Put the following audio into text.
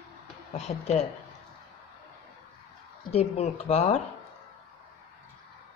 واحد des boules كبار.